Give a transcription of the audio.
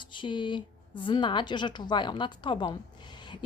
Ci znać, że czuwają nad tobą.